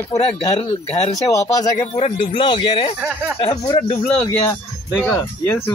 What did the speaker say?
पूरा घर से वापस आके पूरा दुबला हो गया रे, पूरा दुबला हो गया। देखो ये।